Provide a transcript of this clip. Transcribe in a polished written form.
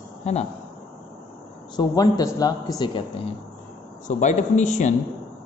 है ना। सो 1 टेस्ला किसे कहते हैं? So by definition,